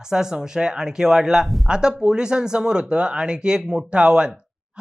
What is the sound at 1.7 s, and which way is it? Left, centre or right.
Speech, centre.